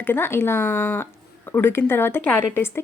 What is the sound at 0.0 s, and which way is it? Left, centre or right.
Speech, left.